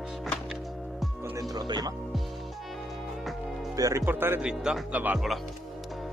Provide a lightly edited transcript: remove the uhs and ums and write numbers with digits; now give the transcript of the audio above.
con dentro la prima per riportare dritta la valvola.